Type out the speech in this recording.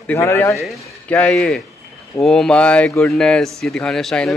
दिखाना रियांश क्या है ये? ओ my goodness, ये दिखाने शाइन।